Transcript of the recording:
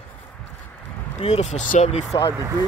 Beautiful 75 degrees.